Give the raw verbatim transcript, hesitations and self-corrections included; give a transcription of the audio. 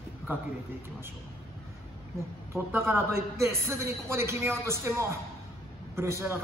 深く入れていきましょう。ね、取ったからといってすぐにここで決めようとしてもプレッシャーが。